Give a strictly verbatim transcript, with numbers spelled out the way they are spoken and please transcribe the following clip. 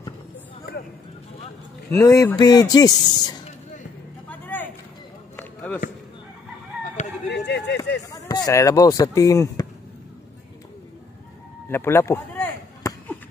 Nueve Gis. Sa labaw sa team Lapu-Lapu.